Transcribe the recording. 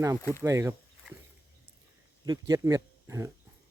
น้ำขุดไว้ครับ ลึก7 เมตรฮะ